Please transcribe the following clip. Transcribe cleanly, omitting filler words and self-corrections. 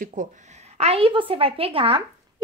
Aí, você vai pegar.